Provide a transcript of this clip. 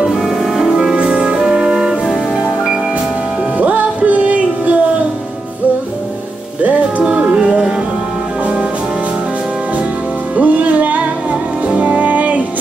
Wobbling over better love. Moonlight.